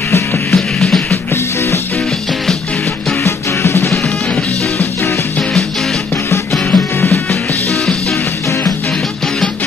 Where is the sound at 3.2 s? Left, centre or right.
Left.